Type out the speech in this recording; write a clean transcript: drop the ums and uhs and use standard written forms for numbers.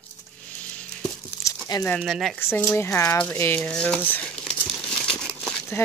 And then the next thing we have is, what the heck?